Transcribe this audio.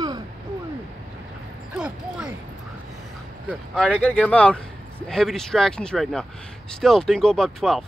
Good boy. Good boy. Good. All right, I got to get him out. Heavy distractions right now. Still didn't go above 12.